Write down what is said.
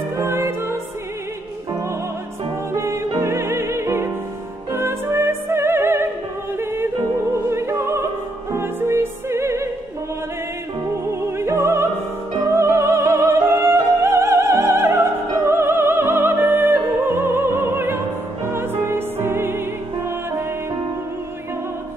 Guide us in God's holy way. As we sing Alleluia, as we sing Alleluia, Alleluia, Alleluia, as we sing Alleluia.